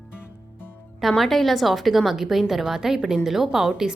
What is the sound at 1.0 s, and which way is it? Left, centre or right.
A woman's voice, centre.